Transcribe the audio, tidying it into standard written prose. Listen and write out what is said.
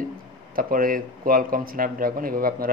তারপরে Qualcomm Snapdragon, এভাবে আপনারা।